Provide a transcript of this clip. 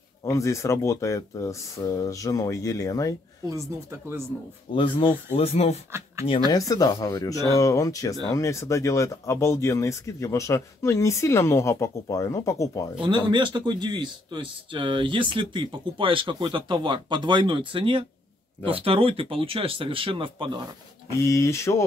Он здесь работает с женой Еленой. Лизнув так лизнув. Лизнув, лизнув. Не, ну я всегда говорю, что он честно, он мне всегда делает обалденные скидки, потому что, ну, не сильно много покупаю, но покупаю. У меня же такой девиз, то есть, если ты покупаешь какой-то товар по двойной цене, то второй ты получаешь совершенно в подарок. И еще